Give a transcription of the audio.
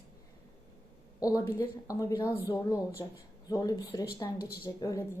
Olabilir ama biraz zorlu olacak. Zorlu bir süreçten geçecek, öyle diyeyim.